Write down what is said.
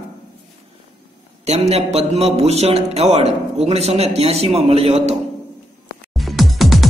તેમને પદ્મભૂષણ એવોર્ડ 1983માં મળ્યો હતો.